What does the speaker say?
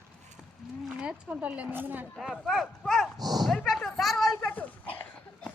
నేర్చుకుంటారులే ముందు నాటికి. వదిలిపెట్టు, దారి వదిలిపెట్టు.